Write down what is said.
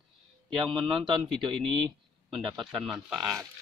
yang menonton video ini mendapatkan manfaat.